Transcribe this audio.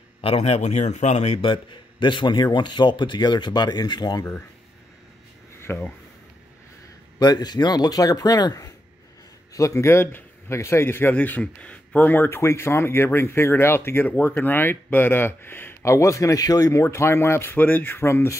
I don't have one here in front of me, but this one here, once it's all put together, it's about an inch longer. So, but it's, you know, it looks like a printer. It's looking good. Like I say, you just got to do some firmware tweaks on it, get everything figured out to get it working right. But I was going to show you more time-lapse footage from the